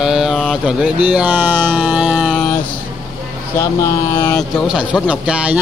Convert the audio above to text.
Chuẩn bị đi xem chỗ sản xuất ngọc trai nhá.